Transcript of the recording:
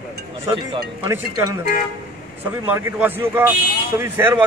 सभी अनिश्चितकालीन धरना, सभी मार्केट वासियों का, सभी शहर।